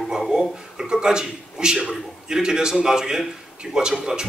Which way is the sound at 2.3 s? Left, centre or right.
Centre.